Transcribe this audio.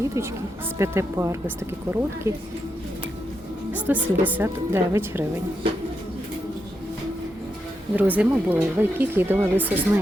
Квіточки з п'яти пар, ось такі короткі, 179 гривень. Друзі, ми були в Вайкікі і дивилися.